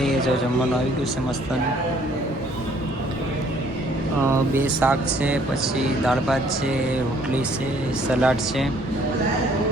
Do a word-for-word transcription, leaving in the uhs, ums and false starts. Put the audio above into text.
જો જમવાનું આવી ગયું છે મસ્તનું. બે શાક છે, પછી દાળ ભાત છે, રોટલી છે, સલાડ છે.